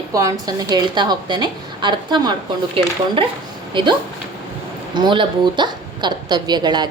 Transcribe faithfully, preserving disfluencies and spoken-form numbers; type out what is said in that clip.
ಪಾಯಿಂಟ್ಸನ್ನು ಹೇಳ್ತಾ ಹೋಗ್ತೇನೆ. ಅರ್ಥ ಮಾಡಿಕೊಂಡು ಕೇಳಿಕೊಂಡ್ರೆ ಇದು ಮೂಲಭೂತ ಕರ್ತವ್ಯಗಳಾಗಿ.